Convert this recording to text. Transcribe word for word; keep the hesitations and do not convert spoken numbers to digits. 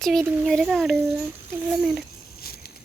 വിരിഞ്ഞൊരു കാട്. നല്ല നിറ.